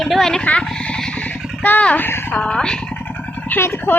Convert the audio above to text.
ด้วยนะคะ ก็ขอ ให้ทุกคน